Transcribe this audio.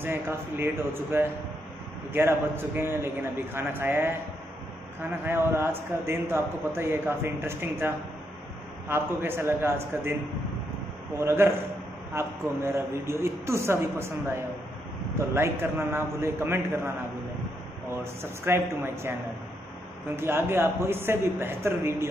काफ़ी लेट हो चुका है, 11 बज चुके हैं, लेकिन अभी खाना खाया है, खाना खाया। और आज का दिन तो आपको पता ही है काफ़ी इंटरेस्टिंग था। आपको कैसा लगा आज का दिन? और अगर आपको मेरा वीडियो इतना सा भी पसंद आया हो तो लाइक करना ना भूले, कमेंट करना ना भूले और subscribe to my channel, क्योंकि आगे आपको इससे भी बेहतर वीडियो।